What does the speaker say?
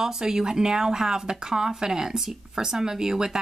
Also, you now have the confidence, for some of you, with that.